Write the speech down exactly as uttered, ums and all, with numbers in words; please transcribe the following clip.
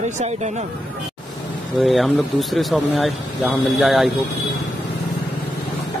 Side है ना। तो ये हम लोग दूसरे शॉप में आए जहाँ मिल जाए I hope.